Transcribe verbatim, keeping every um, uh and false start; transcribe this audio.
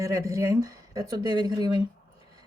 Red Green п'ятсот дев'ять гривень.